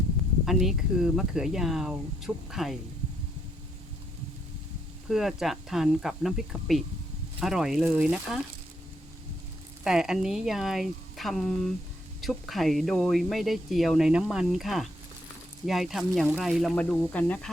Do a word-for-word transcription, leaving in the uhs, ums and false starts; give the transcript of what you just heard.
อันนี้คือมะเขือยาวชุบไข่ เพื่อจะทานกับน้ำพริกกะปิอร่อยเลยนะคะ แต่อันนี้ยายทำชุบไข่โดยไม่ได้เจียวในน้ำมันค่ะ ยายทำอย่างไรเรามาดูกันนะคะ